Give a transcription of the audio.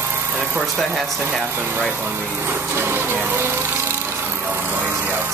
And of course that has to happen right when we turn the camera on. Something has to be all noisy outside.